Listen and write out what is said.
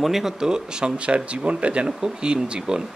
মনে হতো সংসার জীবনটা যেন খুব হীন জীবন।